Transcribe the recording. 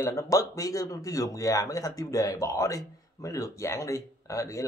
Là nó bớt mấy cái rườm rà, mấy cái thanh tiêu đề bỏ đi, mấy lược giảng đi. Nghĩa.